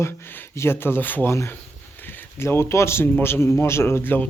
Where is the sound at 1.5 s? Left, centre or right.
Left.